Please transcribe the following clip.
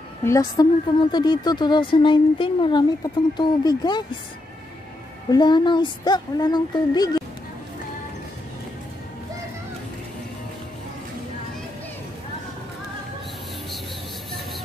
Last naman pumunta dito, 2019, marami pa tong tubig, guys. Wala nang isda, wala nang tubig.